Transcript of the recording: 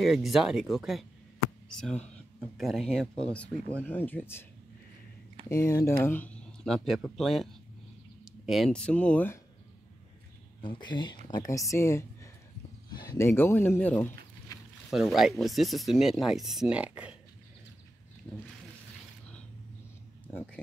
Exotic, okay? So I've got a handful of Sweet 100s and my pepper plant and some more. Okay, like I said, they go in the middle for the right ones. This is the midnight snack. Okay.